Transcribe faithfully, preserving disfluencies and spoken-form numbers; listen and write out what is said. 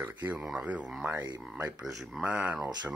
Che io non avevo mai, mai preso in mano, se